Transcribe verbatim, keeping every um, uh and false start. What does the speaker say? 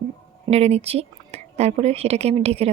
নেড়ে নিচ্ছি। তারপরে সেটাকে আমি ঢেকে রাখবো।